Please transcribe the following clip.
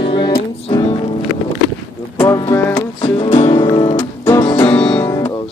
Friend too, your boyfriend too. Those.